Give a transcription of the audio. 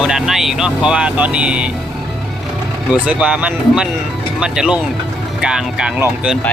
ด้านในอีกเนาะเพราะว่าตอนนี้ รู้สึกว่ามันจะลงกลางร่องเกินไป